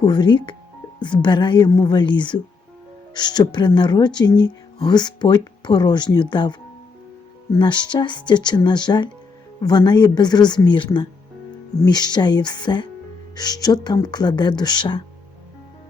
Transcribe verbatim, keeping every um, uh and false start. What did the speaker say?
В рік збираємо валізу, що при народженні Господь порожню дав. На щастя чи на жаль, вона є безрозмірна, вміщає все, що там кладе душа.